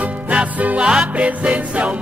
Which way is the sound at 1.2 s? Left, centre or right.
Right.